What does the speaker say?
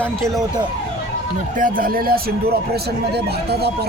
केलं होतं. नुकत्याच झालेल्या सिंदूर ऑपरेशनमध्ये भारताचा.